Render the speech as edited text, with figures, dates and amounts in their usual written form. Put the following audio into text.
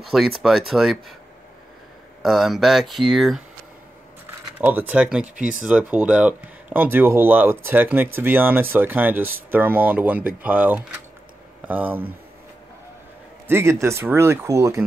Plates by type. I'm back here. All the Technic pieces I pulled out. I don't do a whole lot with Technic, to be honest, so I kind of just throw them all into one big pile. Did get this really cool looking